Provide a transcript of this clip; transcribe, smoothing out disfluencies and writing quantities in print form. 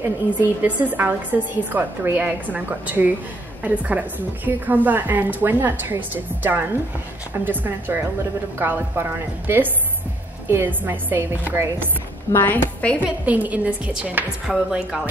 And easy. This is Alex's. He's got 3 eggs and I've got 2. I just cut up some cucumber, and when that toast is done, I'm just going to throw a little bit of garlic butter on it. This is my saving grace. My favorite thing in this kitchen is probably garlic.